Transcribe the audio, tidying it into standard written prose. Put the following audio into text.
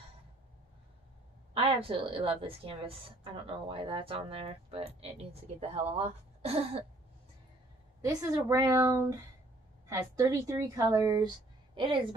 I absolutely love this canvas. I don't know why that's on there, but it needs to get the hell off. This is a round, has 33 colors. It is